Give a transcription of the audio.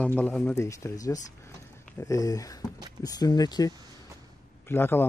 Lambalarını değiştireceğiz. Üstündeki plaka.